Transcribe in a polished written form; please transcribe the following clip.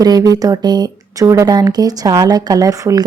గ్రేవీతోటి చూడడానికి చాలా కలర్ఫుల్గా.